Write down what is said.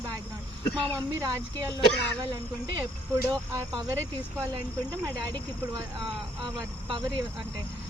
Background. మా mummy రాజకీయాల్లోకి రావాలనుకుంటే ఎప్పుడో ఆ పవరే తీసుకోవాలనుకుంటే మా డాడీకి ఇప్పుడు ఆ పవర్ అంటే.